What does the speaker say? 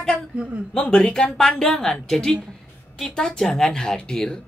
Akan memberikan pandangan. Jadi kita jangan hadir.